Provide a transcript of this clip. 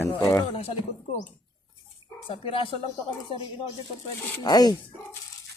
Yan po. Ito, nasa likod ko. Sa piraso lang to kasi sir, in order ko 20 pieces. Ay!